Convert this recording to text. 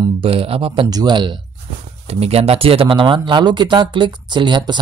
penjual. Demikian tadi ya teman-teman. Lalu kita klik lihat pesan.